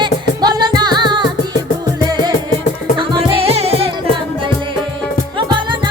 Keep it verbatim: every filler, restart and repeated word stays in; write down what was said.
বলো না কি ভুলে আমারে কান্দাইলে, বলো।